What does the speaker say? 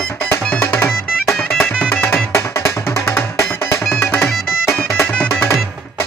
(no speech)